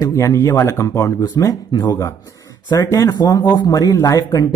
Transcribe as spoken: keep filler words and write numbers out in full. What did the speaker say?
यानी ये वाला कंपाउंड भी उसमें होगा। Certain form of marine life.